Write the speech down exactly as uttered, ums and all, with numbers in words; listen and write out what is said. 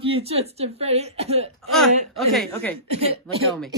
You, Twisted Freddy. Ah, okay, okay, okay, let go of me.